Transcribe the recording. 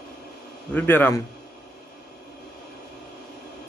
Wybieram.